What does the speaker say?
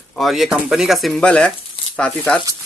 और ये कंपनी का सिंबल है साथ ही साथ।